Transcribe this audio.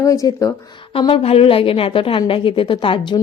হয়েছে, তো আমার ভালো লাগে না এত ঠান্ডা খেতে, তো তার জন্য।